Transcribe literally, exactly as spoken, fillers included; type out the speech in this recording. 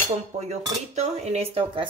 Con pollo frito en esta ocasión.